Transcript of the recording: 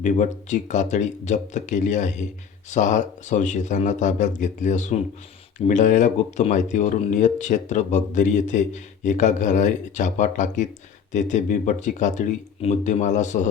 बिबटची कातडी जप्त केली आहे. 6 संशयितांना ताब्यात घेतले असून मिळालेल्या गुप्त माहितीवरून नियत क्षेत्र भगदरी येथे एका घरी छापा टाकीत तेथे बिबटची कातडी मुद्देमालासह.